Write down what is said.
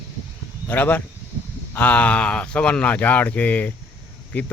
બરાબર? આ સવનના ઝાડ છે.